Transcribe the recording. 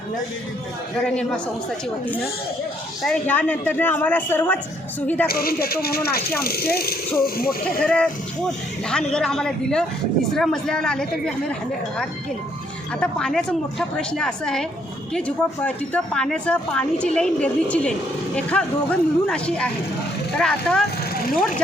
गृहनिर्माण संस्थाच्या वतीनं. तर ह्यानंतरनं आम्हाला सर्वच सुविधा करून देतो म्हणून असे आमचे मोठे घरं सोडून लहान घरं आम्हाला दिलं. तिसऱ्या मजल्यावर आले तर बी आम्ही राहत केलं. आता पाण्याचा मोठा प्रश्न असा आहे की झोपा तिथं पाण्याची लाईन, ड्रेनेजची लाईन एका दोघं मिळून अशी आहे. तर आता लोड.